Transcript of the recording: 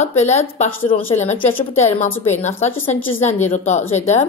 Belə başlayır onu şey eləmək. Güya ki, bu dəyirmançı beyni axtarır ki, sən gizlən deyir o da şeydə.